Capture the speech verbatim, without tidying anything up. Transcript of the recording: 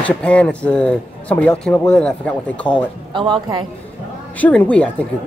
Japan, it's a, somebody else came up with it, and I forgot what they call it. Oh, okay. Shiranui, I think.